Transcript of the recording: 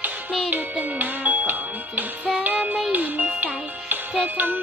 ไม่รู้ตัวมาก่อนจนเธอไม่ยิ้มใส่เธอทำ